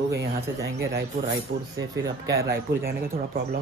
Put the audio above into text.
लोग यहाँ से जाएंगे रायपुर, रायपुर से फिर अब क्या है, रायपुर जाने का थोड़ा प्रॉब्लम।